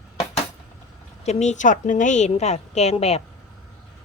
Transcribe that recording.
จะมีช็อตหนึ่งให้เห็นค่ะ แกงแบบ